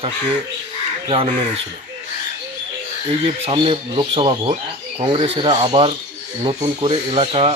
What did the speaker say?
তাকে প্রাণ মেরেছিল। এই যে সামনে লোকসভা ভোট, কংগ্রেসেরা আবার নতুন করে এলাকা।